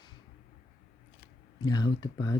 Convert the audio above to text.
ñāṇa udapādi.